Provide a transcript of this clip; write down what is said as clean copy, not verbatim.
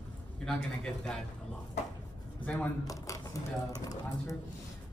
You're not gonna get that a lot. Does anyone see the answer?